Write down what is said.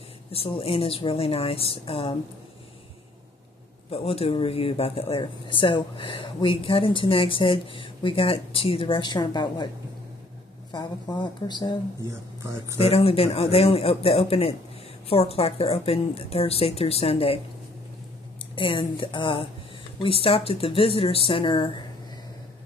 This little inn is really nice, but we'll do a review about that later. So we got into Nags Head. We got to the restaurant about, what, 5 o'clock or so? Yeah, 5. They'd only been, they open at 4 o'clock. They're open Thursday through Sunday. And we stopped at the visitor center.